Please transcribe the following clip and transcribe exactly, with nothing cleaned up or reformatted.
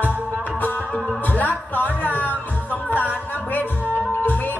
รักสอนรามสงสารน้ำเพชรมี